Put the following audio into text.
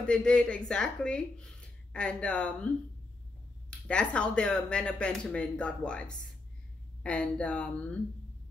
They did exactly. And that's how the men of Benjamin got wives. And